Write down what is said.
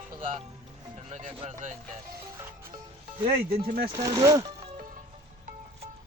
সোজা একবার জয়েন দেয়। এই দেনছে ম্যাচটা গো।